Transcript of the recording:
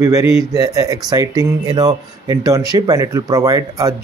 Be very exciting, internship, and it will provide a